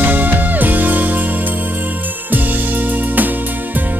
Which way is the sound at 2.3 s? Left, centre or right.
Right.